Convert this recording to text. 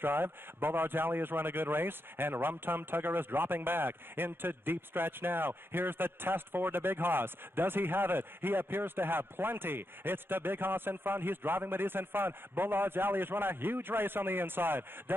Drive. Bullard's Alley has run a good race, and Rum Tum Tugger is dropping back into deep stretch now. Here's the test for the Big Hoss. Does he have it? He appears to have plenty. It's the Big Hoss in front. He's driving, but he's in front. Bullard's Alley has run a huge race on the inside.